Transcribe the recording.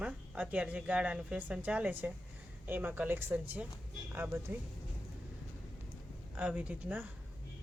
અત્યારે જે ગાળાની ફેશન ચાલે છે એમાં કલેક્શન છે આ બધું આવી રીતના.